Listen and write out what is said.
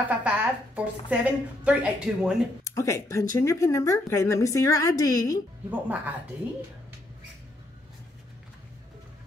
555-467-3821. Okay, punch in your PIN number. Okay, let me see your ID. You want my ID?